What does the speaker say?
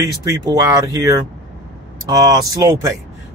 These people out here, Slopay.